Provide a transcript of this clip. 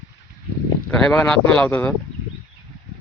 तर हे बघा, नाचणं लावतात.